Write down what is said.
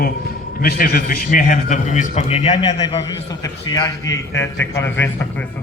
Myślę, że z uśmiechem, z dobrymi wspomnieniami, a najważniejsze są te przyjaźnie i te koleżeństwa, które są.